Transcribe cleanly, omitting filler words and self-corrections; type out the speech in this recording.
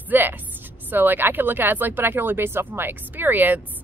exist. So like I can look at it, it's like, but I can only base it off of my experience.